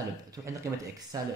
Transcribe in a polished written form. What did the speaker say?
تروح عند قيمة x سالب.